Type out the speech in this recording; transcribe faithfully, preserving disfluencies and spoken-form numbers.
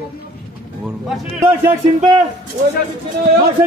Yaksin pe.